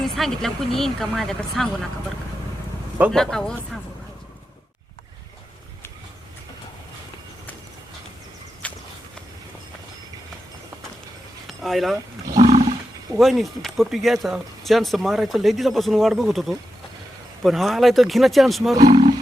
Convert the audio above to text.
मी सांगितलं कुणी येईन का माझ्याकडे सांगू नका बरं का. बघ बाबा. नका हो सांगू भाऊजी. आयला वहिनी पप्पी घ्यायचा चान्स मारायचा लय दिवसापासून वाट बघत होतो, पण हा आलाय तर घेना चान्स मारून.